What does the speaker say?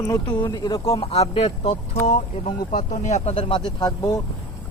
নতুন এরকম আপডেট তথ্য এবং উপাত্ত নিয়ে আপনাদের মাঝে থাকবো।